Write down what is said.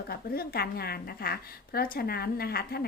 กับเรื่องการงานนะคะ เพราะฉะนั้นนะคะท่าน